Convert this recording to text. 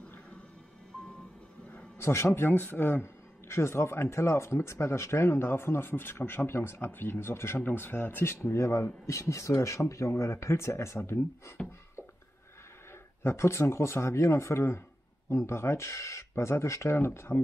So, Champignons, steht jetzt drauf, einen Teller auf den Mixbehälter stellen und darauf 150 Gramm Champignons abwiegen. So, auf die Champignons verzichten wir, weil ich nicht so der Champignon- oder der Pilzeesser bin. Ja, putzen und große halbieren, ein Viertel und bereit beiseite stellen. Das haben